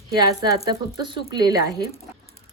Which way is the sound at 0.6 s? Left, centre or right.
Centre.